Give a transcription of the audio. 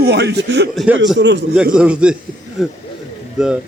Як завжди. Да.